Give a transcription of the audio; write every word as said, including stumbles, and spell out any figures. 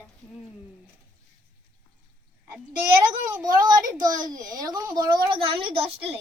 হুম। আর এরকম বড় বড় দ- এরকম বড় বড় গামলি দশটা।